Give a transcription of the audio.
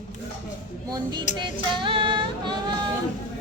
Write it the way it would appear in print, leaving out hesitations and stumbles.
মন দিতে চাও।